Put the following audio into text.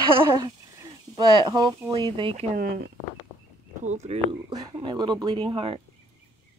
But hopefully they can pull through, my little bleeding heart.